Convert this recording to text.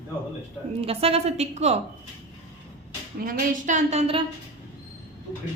ಗಸ ಗಸ ತಿಕ್ಕು. ನೀ ಹಂಗ ಇಷ್ಟ ಅಂತಂದ್ರ.